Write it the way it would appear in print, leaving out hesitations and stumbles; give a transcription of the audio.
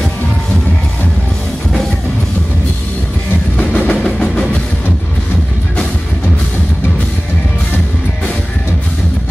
(no speech)